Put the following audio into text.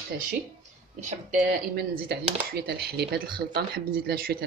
تاشي. نحب دائما نزيد عليهم شوية تاع الحليب. هاد الخلطة نحب نزيد لها شوية تاع.